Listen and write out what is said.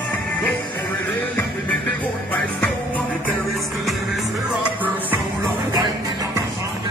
Don't worry, we make the good vibes flow. There is the lyrics, the rocker soul.